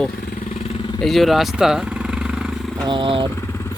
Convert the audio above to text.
এই যে রাস্তা, আর।